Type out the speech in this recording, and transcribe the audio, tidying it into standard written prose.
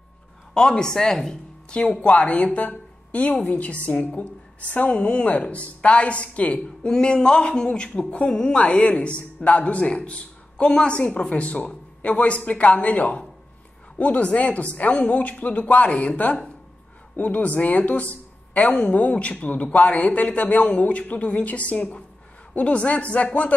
Observe que o 40 e o 25 são números tais que o menor múltiplo comum a eles dá 200. Como assim, professor? Eu vou explicar melhor. O 200 é um múltiplo do 40, o 200 é um múltiplo do 40, ele também é um múltiplo do 25. O 200 é quantas